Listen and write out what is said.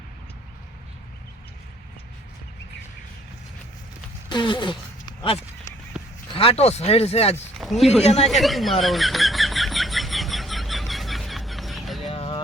આજ ખાટો સાઈડ છે આજ. હું નાખે મારો છે. અલ્યા.